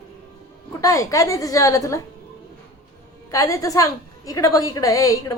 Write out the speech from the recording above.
कुठं आहे? काय द्यायचं जेवायला तुला? काय द्यायचं सांग. इकडं बघ, इकडं, ए इकडं.